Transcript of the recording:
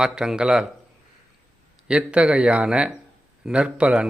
மாற்றங்களால் எத்தகையான நற்பலன்.